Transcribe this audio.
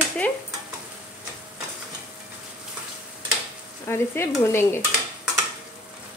इसे और इसे भूनेंगे।